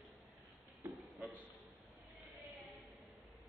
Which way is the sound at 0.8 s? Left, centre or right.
Right.